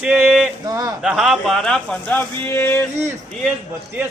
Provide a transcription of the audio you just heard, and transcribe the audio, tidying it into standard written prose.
10, 12, 15, 20, 30, 32.